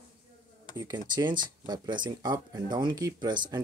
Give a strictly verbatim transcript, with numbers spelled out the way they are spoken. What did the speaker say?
You can change by pressing up and down key, press enter.